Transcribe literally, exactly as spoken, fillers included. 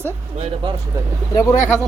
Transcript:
ভাই এটা বারোশো টাকা। এটা পুরো এক হাজার।